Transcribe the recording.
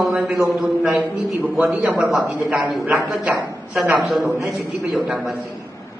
เงินไปลงทุนในนิติบุคคลที่ยังประกอบกิจการอยู่รัฐก็จะสนับสนุนให้สิทธิประโยชน์ทางภาษี